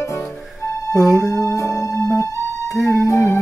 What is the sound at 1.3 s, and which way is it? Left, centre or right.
Music, left.